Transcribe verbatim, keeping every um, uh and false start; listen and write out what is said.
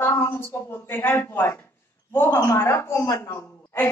हम उसको बोलते हैं बॉय, वो हमारा कॉमन नाउन हुआ।